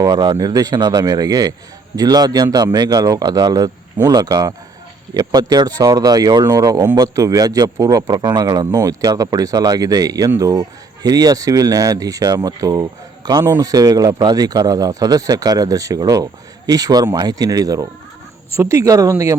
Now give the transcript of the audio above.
ಅವರ ನಿರ್ದೇಶನದ ಮೇರೆಗೆ ಜಿಲ್ಲಾದ್ಯಂತ ಮೆಗಾ ಲೋಕ್ ಅದಾಲತ್ ಮೂಲಕ 72,709 ವ್ಯಾಜ್ಯ ಪೂರ್ವ ಪ್ರಕರಣಗಳನ್ನು ಇತ್ಯರ್ಥಪಡಿಸಲಾಗಿದೆ ಎಂದು ಹಿರಿಯ ಸಿವಿಲ್ ನ್ಯಾಯಾಧೀಶ ಮತ್ತು ಕಾನೂನು ಸೇವೆಗಳ ಪ್ರಾಧಿಕಾರದ ಸದಸ್ಯ ಕಾರ್ಯದರ್ಶಿಗಳು ಈಶ್ವರ್ ಮಾಹಿತಿ ನೀಡಿದರು. ಸುದ್ದಿಗಾರರೊಂದಿಗೆ.